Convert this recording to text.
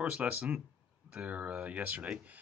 First lesson there yesterday.